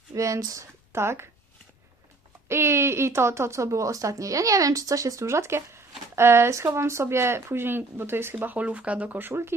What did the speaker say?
Więc tak. I to, co było ostatnie. Ja nie wiem, czy coś jest tu rzadkie. Schowam sobie później, bo to jest chyba holówka do koszulki.